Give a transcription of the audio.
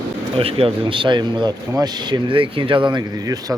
Hoş geldin Sayın Murat Kumaş. Şimdi de ikinci alana gidiyoruz.